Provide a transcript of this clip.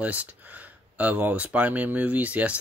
List of all the Spider-Man movies. Yes,